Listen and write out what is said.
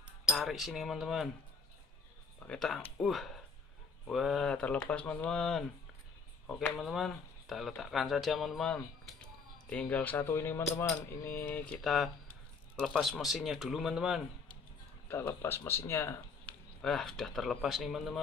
Tarik sini teman-teman. Pakai tangan. Wah, terlepas teman-teman. Oke teman-teman, kita letakkan saja teman-teman. Tinggal satu ini teman-teman. Ini kita lepas mesinnya dulu teman-teman. Kita lepas mesinnya. Wah, sudah terlepas nih teman-teman.